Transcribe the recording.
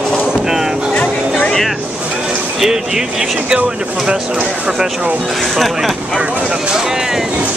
Yeah. Dude, you should go into professional bowling or something. Good.